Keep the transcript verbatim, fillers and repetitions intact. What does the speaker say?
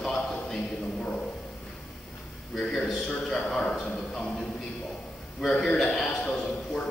Taught to think in the world. We are here to search our hearts and become new people. We are here to ask those important